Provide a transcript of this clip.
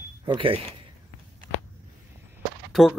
Okay. Torque